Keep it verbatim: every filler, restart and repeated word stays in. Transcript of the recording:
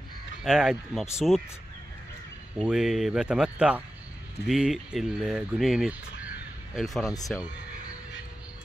قاعد مبسوط وبيتمتع بالجنينة الفرنساوي.